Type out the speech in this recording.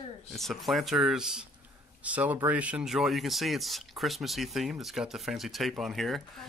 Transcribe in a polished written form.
It's a Planters Celebration Joy. You can see it's Christmassy themed. It's got the fancy tape on here.